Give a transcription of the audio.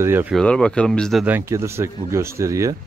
Yapıyorlar. Bakalım biz de denk gelirsek bu gösteriye.